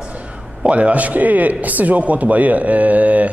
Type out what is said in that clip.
Olha, eu acho que esse jogo contra o Bahia,